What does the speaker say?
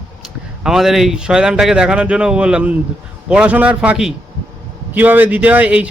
আমাদের এই শয়তানটাকে দেখানোর জন্য বললাম পড়াশোনার ফাঁকি কিভাবে দিতে হয় এই।